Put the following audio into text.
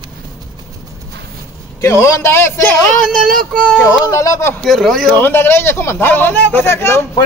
¿Qué onda ese? ¿Qué onda, loco? ¿Qué onda, loco? ¿Qué rollo? ¿Qué onda, Greña? ¿Cómo andamos? ¿Qué onda, pues acá?